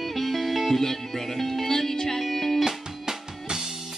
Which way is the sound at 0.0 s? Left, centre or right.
Centre.